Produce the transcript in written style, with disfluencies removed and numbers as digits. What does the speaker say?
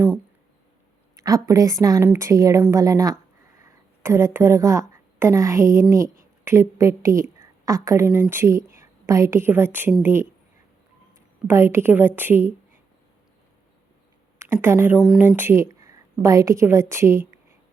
అప్పుడే స్నానం చేయడం వలన త్వర త్వరగా తన హెయిర్ని క్లిప్ పెట్టి అక్కడి నుంచి బయటికి వచ్చింది. బయటికి వచ్చి తన రూమ్ నుంచి బయటికి వచ్చి.